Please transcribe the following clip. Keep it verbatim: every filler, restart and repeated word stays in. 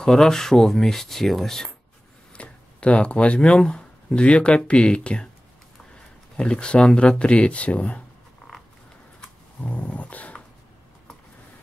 Хорошо вместилось. Так, возьмем две копейки Александра Третьего. Вот.